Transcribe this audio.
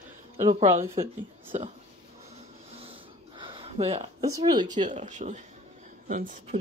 It'll probably fit me, so. But yeah, it's really cute actually. And it's pretty.